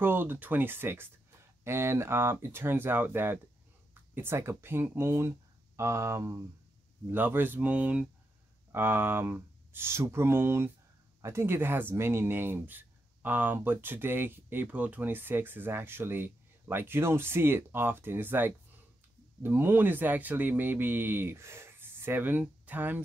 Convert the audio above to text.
April the 26th, and it turns out that it's like a pink moon, lover's moon, supermoon. I think it has many names. But today, April 26th, is actually like you don't see it often. It's like the moon is actually maybe 7 times.